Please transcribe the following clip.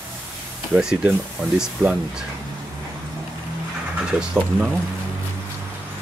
resident on this plant. I shall stop now.